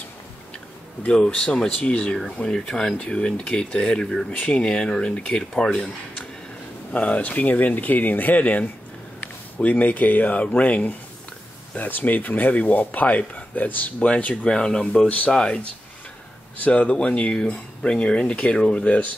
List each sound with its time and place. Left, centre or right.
1.1 s speech: centre
4.3 s speech: left; by 5.9 s centre
6.9 s speech: left